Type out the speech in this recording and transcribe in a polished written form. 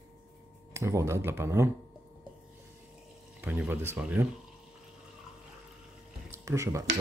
Woda dla pana. Panie Władysławie. Proszę bardzo.